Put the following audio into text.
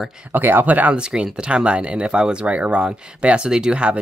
Okay, I'll put it on the screen, the timeline, and if I was right or wrong. But yeah, so they do have a